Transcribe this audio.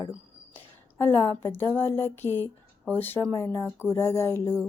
అలా పెద్దవాళ్ళకి అవసరమైన కూరగాయలు.